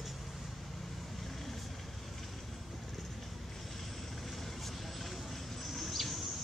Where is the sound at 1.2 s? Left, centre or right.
Centre.